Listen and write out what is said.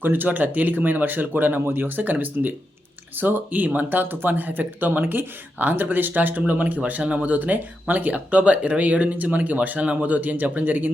కొన్ని చోట్ల తేలికమైన వర్షాలు కూడా నమోదు వస్తే కనిపిస్తుంది. సో ఈ మంతా తుఫాన్ ఎఫెక్ట్తో మనకి ఆంధ్రప్రదేశ్ రాష్ట్రంలో మనకి వర్షాలు నమోదవుతున్నాయి. మనకి అక్టోబర్ 27 నుంచి మనకి వర్షాలు నమోదవుతాయి అని చెప్పడం జరిగింది.